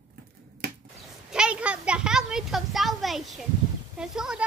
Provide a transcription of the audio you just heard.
Take up the helmet of salvation, the sword.